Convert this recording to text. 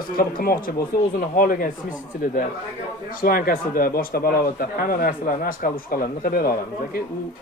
Qilmoqchi bo'lsa, o'zini xohlagan смеситель ida, shlankasida, boshqa balobatlar, hamma narsalarni ashqal ushqalarni qilib bera olamiz, aka. U.